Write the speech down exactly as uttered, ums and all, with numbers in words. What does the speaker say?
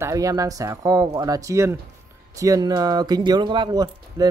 Tại vì em đang xả kho gọi là chiên chiên uh, kính biếu luôn các bác luôn. Lên.